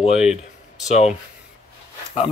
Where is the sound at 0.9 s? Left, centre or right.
Left.